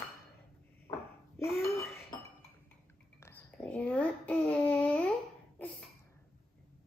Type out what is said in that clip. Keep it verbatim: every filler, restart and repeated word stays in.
Now, put our eggs.